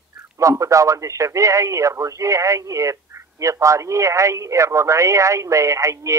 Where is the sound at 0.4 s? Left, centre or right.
Right.